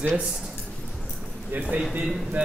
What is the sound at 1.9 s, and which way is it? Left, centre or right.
Speech, right.